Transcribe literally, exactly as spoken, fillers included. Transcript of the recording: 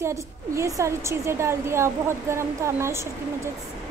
ये सारी चीज़ें डाल दिया। बहुत गर्म था, मैशर की मदद।